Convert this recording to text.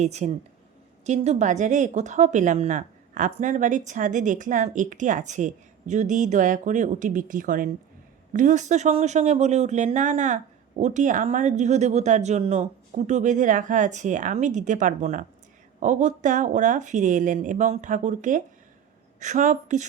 চেয়েছেন, কিন্তু বাজারে কোথাও পেলাম না। আপনার বাড়ির ছাদে দেখলাম একটি আছে, যদি দয়া করে ওটি বিক্রি করেন। গৃহস্থ সঙ্গে সঙ্গে বলে উঠলেন, না না, ওটি আমার গৃহদেবতার জন্য কুটো বেঁধে রাখা আছে, আমি দিতে পারবো না। অগত্যা ওরা ফিরে এলেন এবং ঠাকুরকে সব কিছু।